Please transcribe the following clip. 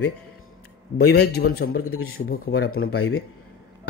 ବୈବାହିକ ଜୀବନ ସମ୍ପର୍କିତ କିଛି ଶୁଭ ଖବର ଆପଣ ପାଇବେ।